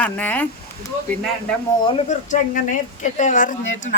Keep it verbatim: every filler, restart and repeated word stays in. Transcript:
തന്നെ. പിന്നെ എന്റെ മോള് കുറിച്ച് എങ്ങനെ ഇരിക്കട്ടെ പറഞ്ഞിട്ട്.